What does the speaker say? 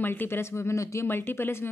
Multiparous women होती है। Multiparous.